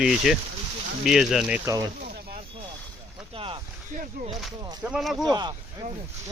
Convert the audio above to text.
છે 2051.